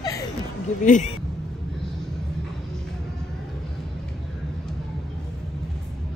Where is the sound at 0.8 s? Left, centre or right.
Left.